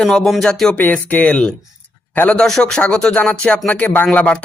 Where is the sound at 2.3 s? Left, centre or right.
Centre.